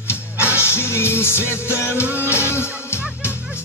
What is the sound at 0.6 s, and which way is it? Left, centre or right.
Music, left.